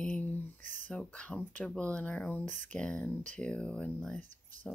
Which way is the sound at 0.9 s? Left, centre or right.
Left.